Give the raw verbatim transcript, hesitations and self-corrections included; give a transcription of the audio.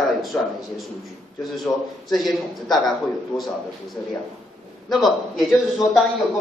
有算了一些数据，就是说这些桶子大概会有多少的辐射量。那么也就是说，当一个工